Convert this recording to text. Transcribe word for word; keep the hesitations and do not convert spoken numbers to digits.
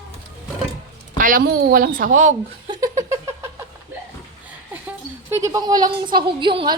Kala mo walang sahog. Pwede bang walang sahog yung ano?